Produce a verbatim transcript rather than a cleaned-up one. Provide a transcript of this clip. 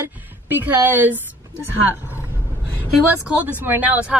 Because it's hot. It was cold this morning, now it's hot.